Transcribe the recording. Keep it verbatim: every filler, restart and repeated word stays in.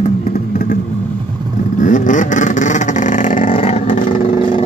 (no speech)